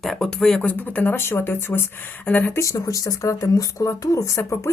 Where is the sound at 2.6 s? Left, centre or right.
Left.